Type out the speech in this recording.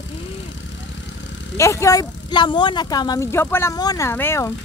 Es que hoy la mona, cama, yo por la mona, veo.